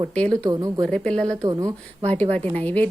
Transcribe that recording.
పొట్టేలుతోనూ గొర్రెపిల్లలతోనూ వాటి వాటి నైవేద్యం.